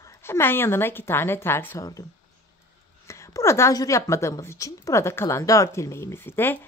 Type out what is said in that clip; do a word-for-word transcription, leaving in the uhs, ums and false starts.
Hemen yanına iki tane ters ördüm. Burada ajur yapmadığımız için burada kalan dört ilmeğimizi de